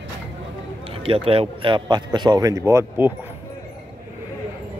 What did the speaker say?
Aqui atrás é a parte que o pessoal vende bode, porco.